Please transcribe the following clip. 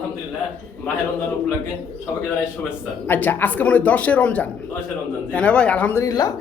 আলহামদুলিল্লাহ, মাহে রমজান উপলক্ষে সবাইকে জানাই শুভেচ্ছা। আচ্ছা, আজকে মনে হয় 10শে রমজান। 10শে রমজান। তাই না ভাই? আলহামদুলিল্লাহ।